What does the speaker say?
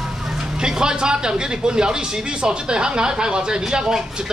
去快餐店去日本料理是米素，这块行开开偌济？225，一块。